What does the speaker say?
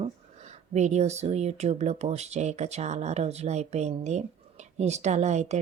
Videos యూట్యూబ్లో post చేయక చాలా రోజులు అయిపోయింది. ఇన్స్టాలో అయితే.